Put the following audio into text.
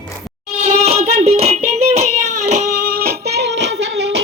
కంటి పెట్టింది ఉయ్యాలో. అత్తరు వాసనలు.